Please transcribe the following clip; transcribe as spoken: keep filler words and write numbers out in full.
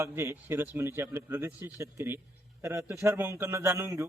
जे शिरसमणीचे आपले प्रगतशील शेतकरी, तर तुषार भाऊंकडनं जाणून घेऊ.